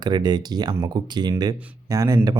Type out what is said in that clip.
റെഡിയാക്കി അമ്മ കുക്ക് ചെയ്യുന്നുണ്ട്. ഞാൻ എന്റെ.